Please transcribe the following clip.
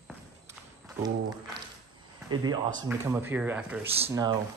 Ooh, it'd be awesome to come up here after snow.